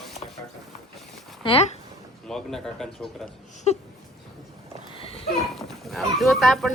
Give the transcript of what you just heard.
હે? મગના કાકાના છોકરા છે. આમ જોતા આપણને.